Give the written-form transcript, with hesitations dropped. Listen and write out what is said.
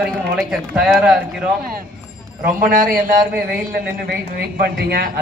வரைக்கும் உழைக்க தயாரா இருக்கிறோம். ரொம்ப நேரம் எல்லாருமே வெயில்ல நின்று வெயிட் பண்ணிட்டீங்க.